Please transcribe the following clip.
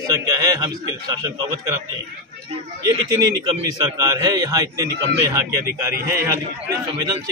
क्या है, हम इसके शासन को अवगत कराते हैं। ये इतनी निकम्मी सरकार है, यहाँ इतने निकम्मे यहाँ के अधिकारी हैं, यहाँ इतने संवेदनशील।